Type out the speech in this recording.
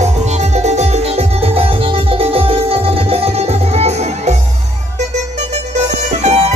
(no speech)